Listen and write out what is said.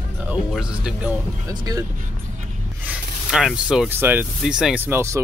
Oh, where's this dude going? It's good. I'm so excited. These things smell so